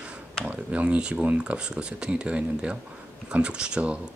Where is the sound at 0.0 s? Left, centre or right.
Centre.